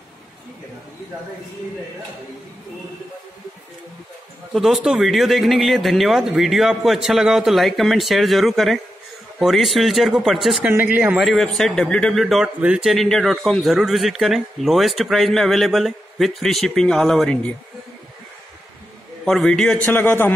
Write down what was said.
ठीक है ना, तो ये ज़्यादा इसलिए रहेगा तो दोस्तों वीडियो देखने के लिए धन्यवाद। वीडियो आपको अच्छा लगा हो तो like comment share जरूर करें और इस व्हीलचेयर को परचेस करने के लिए हमारी वेबसाइट www.wheelchairindia.com जरूर विजिट करें। लोएस्ट प्राइस में अवेलेबल है with free shipping all over India. और वीडियो अच्छा लगा हो तो।